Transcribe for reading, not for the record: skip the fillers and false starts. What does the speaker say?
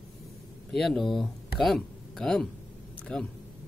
Piano, come, come, come.